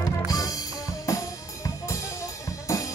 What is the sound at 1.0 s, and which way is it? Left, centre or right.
Drum, left.